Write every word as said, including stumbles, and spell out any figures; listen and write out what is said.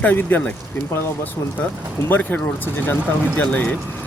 विद्यालय पिंपळगाव बसवंत उंबरखेड रोडचं जे जनता विद्यालय आहे.